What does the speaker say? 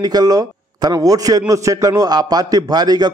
ఎన్నికల్లో తన ఓట్ షేర్ను, సీట్లను ఆ పార్టీ భారీగా